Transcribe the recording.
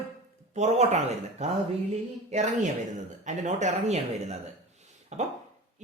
പുറകോട്ടാണ് വരുന്നത്. കവിളിൽ ഇറങ്ങിയാണ് വരുന്നത്, അതിന്റെ നോട്ട് ഇറങ്ങിയാണ് വരുന്നത്. അപ്പം.